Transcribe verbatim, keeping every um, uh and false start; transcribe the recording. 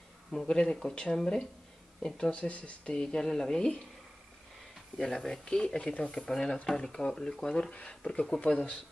Mugre de cochambre. Entonces, este, ya la lavé ahí. Ya lavé aquí. Aquí tengo que poner la otra licuadora porque ocupo dos.